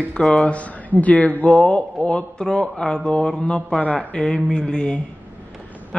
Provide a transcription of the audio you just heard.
Chicos, llegó otro adorno para Emily.